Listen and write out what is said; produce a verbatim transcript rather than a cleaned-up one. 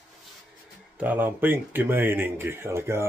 Täällä on pinkki meininki, älkää.